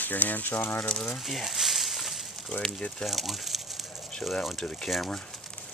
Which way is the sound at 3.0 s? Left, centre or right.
Centre.